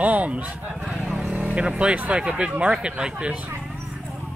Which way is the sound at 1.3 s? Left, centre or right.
Right.